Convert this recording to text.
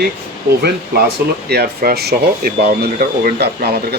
Oven plus হলো air fryer সহ এই 52 লিটার ওভেনটা আপনি আমাদের কাছে।